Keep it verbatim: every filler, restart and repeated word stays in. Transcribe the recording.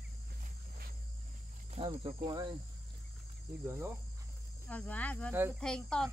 Hai một chỗ cô ấy đi gần nó. Ờ rồi rồi thèn to.